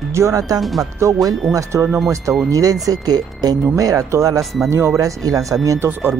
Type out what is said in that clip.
Jonathan McDowell, un astrónomo estadounidense que enumera todas las maniobras y lanzamientos